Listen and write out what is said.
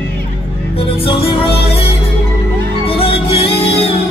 And it's only right that I give.